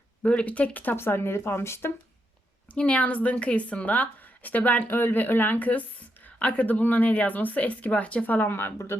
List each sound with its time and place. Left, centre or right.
0.2 s speech: centre; by 1.9 s left
2.7 s speech: centre; by 9.0 s left